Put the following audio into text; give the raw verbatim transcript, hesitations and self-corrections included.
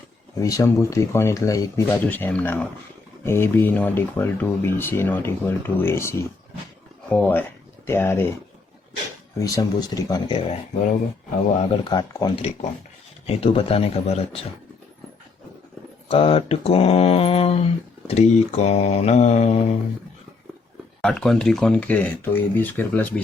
વિષમભુજ ત્રિકોણ એટલે એક બી બાજુ સેમ ના હોય. A B not equal to B C not equal to A C હોય ત્યારે વિષમભુજ ત્રિકોણ કહેવાય, બરોબર? હવે આગળ કાટકોણ ત્રિકોણ, એ તો બધાને ખબર જ છે. કાટકોણ ત્રિકોણ કાટકોણ ત્રિકોણ કે તો A B square plus B.